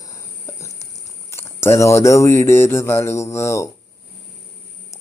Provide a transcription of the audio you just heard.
കാരണം ഓരോ വീഡിയോയിലും നൽകുന്ന.